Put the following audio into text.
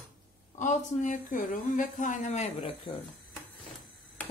Altını yakıyorum ve kaynamaya bırakıyorum.